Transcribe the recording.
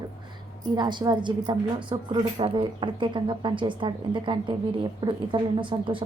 ఈ రాశి వారి జీవితంలో శుక్రుడు ప్రత్యేకంగా పనిచేస్తాడు. ఎందుకంటే వీరు ఎప్పుడు ఇతరులను సంతోష.